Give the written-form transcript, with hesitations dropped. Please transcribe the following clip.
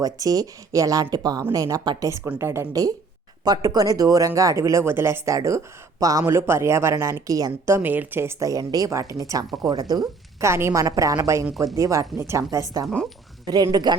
వచ్చి ఎలాంటి పామునైనా పట్టేసుకుంటాడండి. పట్టుకొని దూరంగా అడవిలో వదిలేస్తాడు. పాములు పర్యావరణానికి ఎంతో మేలు చేస్తాయండి. వాటిని చంపకూడదు. కానీ మన ప్రాణభయం కొద్దీ వాటిని చంపేస్తాము. 2 గంటలు.